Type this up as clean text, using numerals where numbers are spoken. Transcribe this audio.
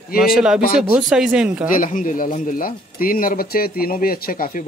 माशाल्लाह अभी से बहुत साइज है इनका। जी अल्हम्दुलिल्लाह अल्हम्दुलिल्लाह। 3 नर बच्चे हैं, तीनों भी अच्छे काफी।